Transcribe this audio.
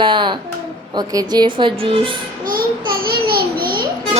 Okay, J for juice.